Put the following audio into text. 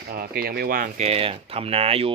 แกยังไม่ว่างแกทำนาอยู่